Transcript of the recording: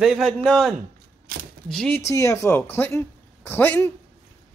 They've had none. GTFO. Clinton? Clinton?